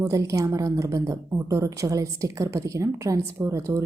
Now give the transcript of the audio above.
മുതൽ ക്യാമറ നിർബന്ധം. ഓട്ടോറിക്ഷകളിൽ sticker പതിക്കണം. Transport.